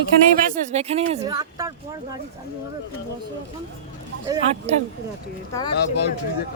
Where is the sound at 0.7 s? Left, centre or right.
Right.